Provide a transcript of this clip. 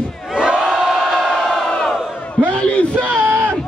LC!